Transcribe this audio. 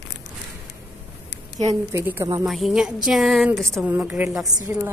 Yan, pwede ka mamahinga dyan. Gusto mo mag-relax-relax.